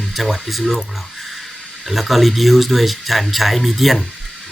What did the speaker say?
จังหวัดพิษณุโลกของเรา แล้วก็ reduce ด้วยการใช้ median.